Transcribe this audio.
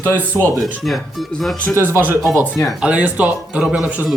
To jest słodycz. Nie, znaczy. Czy to jest owoc? Nie. Ale jest to robione przez ludzi.